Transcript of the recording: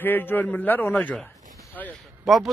Xeyir görmürlər ona görə. Bax bu.